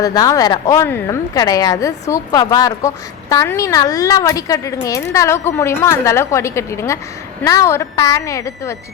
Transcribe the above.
அதுதான், வேறு ஒன்றும் கிடையாது. சூப்பராக இருக்கும். தண்ணி நல்லா வடிகட்டிடுங்க. எந்த அளவுக்கு முடியுமோ அந்த அளவுக்கு வடிகட்டிடுங்க. நான் ஒரு பேன் எடுத்து வச்சுட்டு.